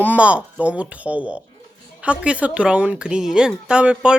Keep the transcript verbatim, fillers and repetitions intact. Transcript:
엄마, 너무 더워. 학교에서 돌아온 그린이는 땀을 뻘.